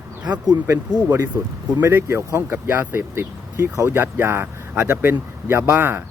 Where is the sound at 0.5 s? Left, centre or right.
Right.